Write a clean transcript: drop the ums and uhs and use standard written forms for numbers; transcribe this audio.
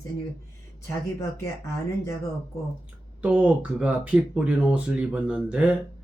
자기밖에 아는 자가 없고 또 그가 피 뿌린 옷을 입었는데.